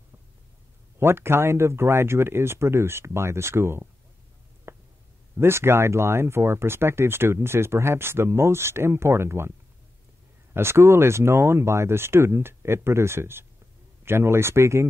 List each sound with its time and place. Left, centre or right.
0.9 s speech: right
4.7 s a sound: right
5.4 s speech: right
10.5 s speech: right